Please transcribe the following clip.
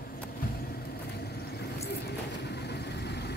(no speech)